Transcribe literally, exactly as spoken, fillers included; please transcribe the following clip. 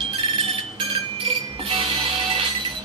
(no speech)